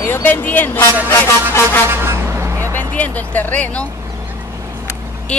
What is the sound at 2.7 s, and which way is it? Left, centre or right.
Speech, centre.